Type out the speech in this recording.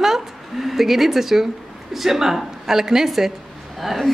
אמרת? תגידי את זה שוב. שמה? על הכנסת.